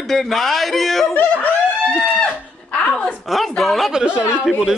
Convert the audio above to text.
Denied you? I was. I'm going. I'm going to show these people this.